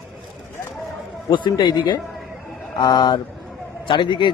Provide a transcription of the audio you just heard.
পশ্চিমটা এইদিকে, আর চারিদিকে।